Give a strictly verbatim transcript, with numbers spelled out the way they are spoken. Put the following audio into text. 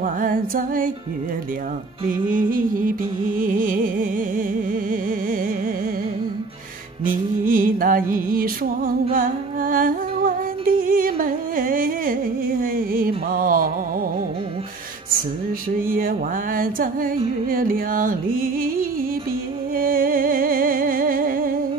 弯在月亮里边。你那一双弯弯的眉毛，此时也弯在月亮里边。